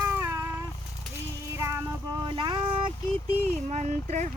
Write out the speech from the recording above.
श्रीराम बोला किती मंत्र.